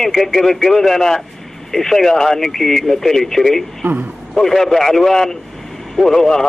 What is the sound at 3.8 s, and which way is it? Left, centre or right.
Speech, right.